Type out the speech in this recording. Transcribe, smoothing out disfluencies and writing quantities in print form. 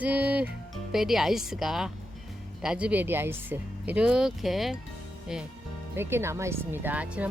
라즈베리 아이스가 라즈베리 아이스 이렇게 몇 개 남아 있습니다.